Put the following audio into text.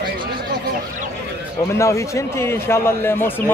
ومنا وهيك انت ان شاء الله الموسم.